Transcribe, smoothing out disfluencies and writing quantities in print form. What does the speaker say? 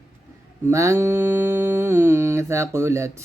মান সাকুলাত।